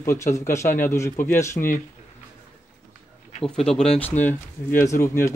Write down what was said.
Podczas wygaszania dużych powierzchni. Uchwyt oburęczny jest również.